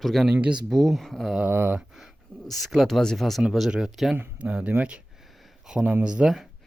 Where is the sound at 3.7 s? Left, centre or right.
Centre.